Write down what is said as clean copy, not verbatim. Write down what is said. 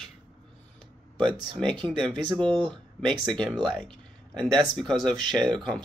But making them visible makes the game lag, and that's because of shader.